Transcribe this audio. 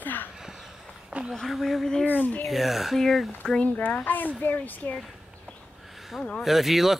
The waterway over there and the clear green grass. I am very scared. No, not. If you look